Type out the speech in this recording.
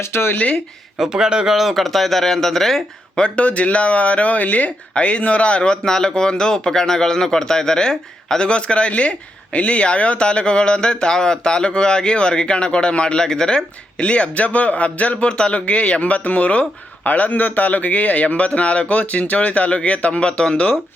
ಎಷ್ಟು ಇಲ್ಲಿ ಉಪಕರಣಗಳು ಕೊಡ್ತಾ ಇದ್ದಾರೆ ಅಂತಂದರೆ, ಒಟ್ಟು ಜಿಲ್ಲಾವಾರು ಇಲ್ಲಿ 564 ಒಂದು ಉಪಕರಣಗಳನ್ನು ಕೊಡ್ತಾ ಇದ್ದಾರೆ. ಅದಕ್ಕೋಸ್ಕರ ಇಲ್ಲಿ ಯಾವ್ಯಾವ ತಾಲೂಕುಗಳು ಅಂದರೆ ತಾಲೂಕುಗಾಗಿ ವರ್ಗೀಕರಣ ಕೂಡ ಮಾಡಲಾಗಿದ್ದಾರೆ. ಇಲ್ಲಿ ಅಫ್ಜಲ್ಪುರ್ ತಾಲೂಕಿಗೆ 83, ಆಳಂದ ತಾಲೂಕಿಗೆ 84, ಚಿಂಚೋಳಿ ತಾಲೂಕಿಗೆ 91.